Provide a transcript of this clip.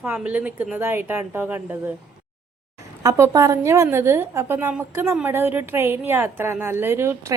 ഫാമിൽ നിൽക്കുന്നതായിട്ടാണ് കേട്ടോ കണ്ടത്. അപ്പോൾ പറഞ്ഞു വന്നത്, അപ്പോൾ നമുക്ക് നമ്മുടെ ഒരു ട്രെയിൻ യാത്ര നല്ലൊരു